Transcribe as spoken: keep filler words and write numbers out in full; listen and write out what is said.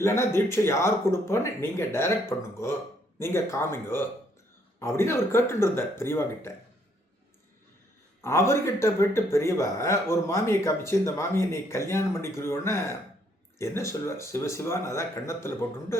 இல்லைன்னா தீட்சை யார் கொடுப்பான்னு நீங்கள் டைரக்ட் பண்ணுங்கோ, நீங்கள் காமிங்கோ அப்படின்னு அவர் கேட்டுட்டு இருந்தார் பெரியவா கிட்ட. அவர்கிட்ட போயிட்டு பெரியவா ஒரு மாமியை காமிச்சு, இந்த மாமியை நீ கல்யாணம் பண்ணிக்கிறியோன்னு என்ன சொல்வார்? சிவசிவான்னு அதான் கன்னத்தில் போட்டுண்டு.